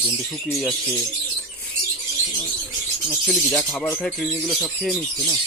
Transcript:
কিন্তু শুকিয়ে যাচ্ছে। অ্যাকচুয়ালি কি, যা খাবার খায় কৃমিগুলো সব খেয়ে নিচ্ছে না।